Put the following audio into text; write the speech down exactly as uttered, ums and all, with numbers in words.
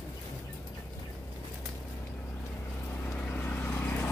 (no speech)